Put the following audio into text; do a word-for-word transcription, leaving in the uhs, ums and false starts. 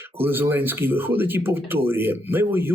Коли Зеленський виходить і повторює: "Ми воюємо.